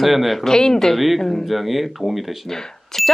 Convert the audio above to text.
네네, 그런 개인들. 분들이 굉장히 도움이 되시는.